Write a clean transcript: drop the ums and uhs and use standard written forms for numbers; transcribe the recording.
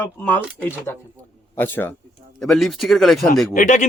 মাল, এই যে দেখেন। আচ্ছা, এবার লিপস্টিকের কালেকশন দেখবো। এটা।